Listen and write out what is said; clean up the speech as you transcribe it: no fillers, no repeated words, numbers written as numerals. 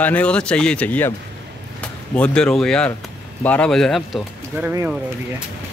आने को तो चाहिए चाहिए, अब बहुत देर हो गई यार, 12 बजे हैं अब तो। गर्मी हो रही है।